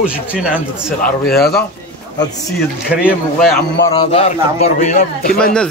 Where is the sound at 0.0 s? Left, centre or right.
Centre.